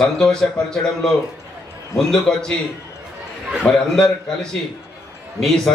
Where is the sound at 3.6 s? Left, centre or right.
Centre.